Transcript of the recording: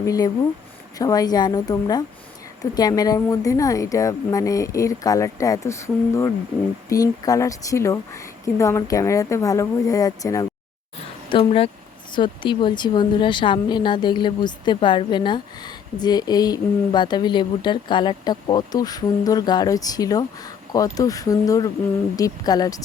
লেবু সবাই জানো তোমরা। তো ক্যামেরার মধ্যে না এটা মানে এর কালারটা এত সুন্দর পিঙ্ক কালার ছিল, কিন্তু আমার ক্যামেরাতে ভালো বোঝা যাচ্ছে না। তোমরা সত্যি বলছি বন্ধুরা, সামনে না দেখলে বুঝতে পারবে না যে এই বাতাবি লেবুটার কালারটা কত সুন্দর গাঢ় ছিল, কত সুন্দর ডিপ কালার।